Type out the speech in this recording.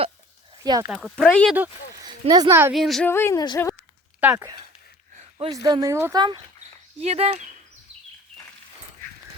Я отак от проїду. Не знаю, він живий, не живий. Так. Ось Данило там їде.